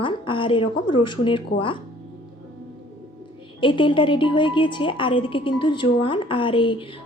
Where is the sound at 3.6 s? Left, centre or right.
Centre.